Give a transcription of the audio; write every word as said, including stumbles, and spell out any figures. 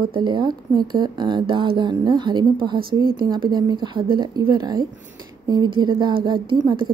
බෝතලයක් මේක දාගන්න හරිම පහසුයි. ඉතින් අපි දැන් මේක හදලා ඉවරයි. මේ විදිහට දාගද්දි මතක.